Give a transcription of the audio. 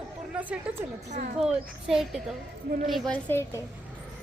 पूर्ण सेटच आहे ना तुझा? हो, सेट आहे तो, ट्रिपल सेट आहे.